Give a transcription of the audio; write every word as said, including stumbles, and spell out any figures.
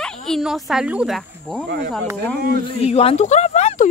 Y no saluda. Vos no saludás. Y yo ando grabando.